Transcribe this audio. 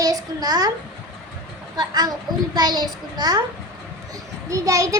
వేసుకుందాం, ఉల్లిపాయలు వేసుకుందాం. ఇది అయితే.